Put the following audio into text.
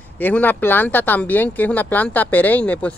Es una planta también que es una planta perenne, pues.